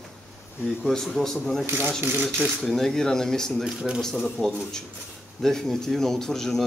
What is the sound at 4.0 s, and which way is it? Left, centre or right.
Speech, centre.